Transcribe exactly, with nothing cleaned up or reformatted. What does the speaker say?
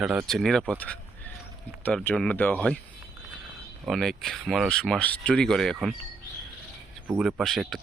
এটা হচ্ছে নিরাপত্তার জন্য দেওয়া হয়। অনেক মানুষ মাছ চুরি করে এখন। পুকুরের পাশে একটা।